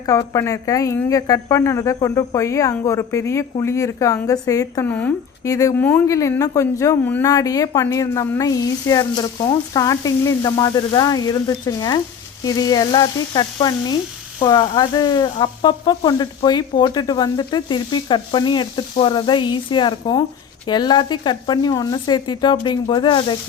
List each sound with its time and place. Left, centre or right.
0.0 s a woman's voice: centre